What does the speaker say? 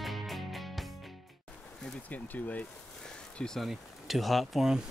Maybe it's getting too late, too sunny. Too hot for them.